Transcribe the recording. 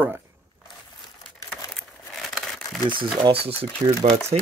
Right. This is also secured by tape.